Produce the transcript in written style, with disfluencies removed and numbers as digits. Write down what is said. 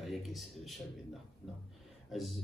Yekê şevê na, na. Ez.